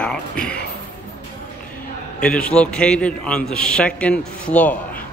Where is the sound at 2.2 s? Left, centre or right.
Centre.